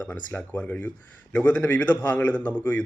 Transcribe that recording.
മനസ്സിലാക്കുവാൻ കഴിയൂ. ലോകത്തിന്റെ വിവിധ ഭാഗങ്ങളിൽ നിന്ന് നമുക്ക്.